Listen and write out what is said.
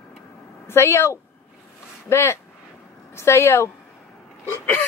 Say yo. Bent. Say yo.